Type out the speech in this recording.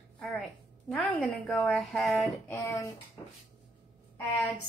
All right, now I'm gonna go ahead and add